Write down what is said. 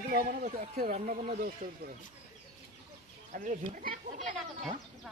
হবে না, রান্না বান্নার ব্যবস্থা করে। হ্যাঁ।